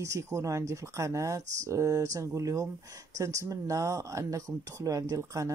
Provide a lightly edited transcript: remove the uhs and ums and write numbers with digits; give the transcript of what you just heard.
تيكونوا عندي في القناة، تنقول لهم تنتمنى انكم تدخلوا عندي القناة.